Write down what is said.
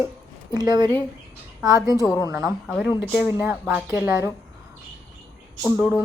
ഇല്ലവർ ആദ്യം ചോറുണ്ണണം. അവരുണ്ടിട്ടേ പിന്നെ ബാക്കി എല്ലാവരും ഉണ്ടൂടൂ.